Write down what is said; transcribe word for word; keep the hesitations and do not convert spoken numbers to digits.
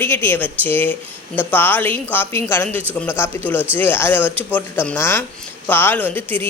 வடிகட்டியை வச்சு இந்த பாலையும் காப்பியும் கலந்து வச்சுக்கோம்ல, காப்பி தூளை வச்சு அதை வச்சு போட்டுட்டோம்னா பால் வந்து திரி.